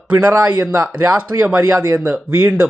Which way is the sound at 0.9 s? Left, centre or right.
Right.